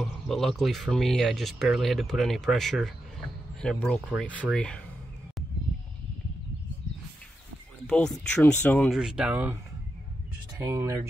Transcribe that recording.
But luckily for me, I just barely had to put any pressure and it broke right free. With both trim cylinders down, just hanging there.